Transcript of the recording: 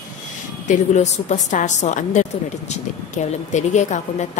తెలుగులో super stars అందరితో నటించింది. కేవలం తెలుగే కాకుండా